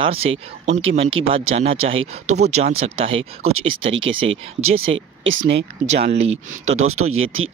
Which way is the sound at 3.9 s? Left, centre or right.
Right.